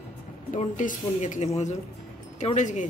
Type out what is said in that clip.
2 teaspoon घेतले मोजून, तेवढेच घ्यायचे.